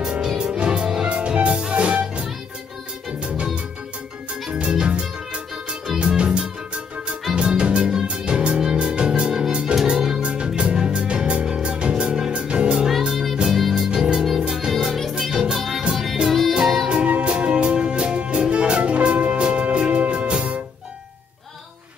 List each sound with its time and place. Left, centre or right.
0.1 s music: centre
4.5 s music: right
9.8 s music: centre
10.2 s music: right
13.1 s music: centre
13.7 s music: right
14.9 s music: centre
15.3 s music: centre
15.9 s music: centre
17.1 s music: right